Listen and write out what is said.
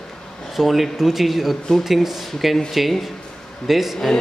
So only two things you can change, this and.